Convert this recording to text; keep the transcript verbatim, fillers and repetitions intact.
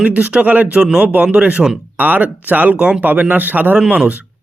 অনির্দিষ্টকালের জন্য বন্ধ রেশন, আর চাল গম পাবেন না সাধারণ মানুষ।